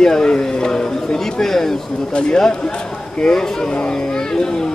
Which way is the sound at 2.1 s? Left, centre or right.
Left.